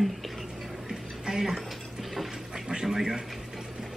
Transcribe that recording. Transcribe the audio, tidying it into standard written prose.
Tayo na. Basta, Micah.